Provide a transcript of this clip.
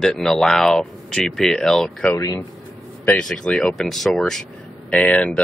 Didn't allow GPL coding, basically open source, and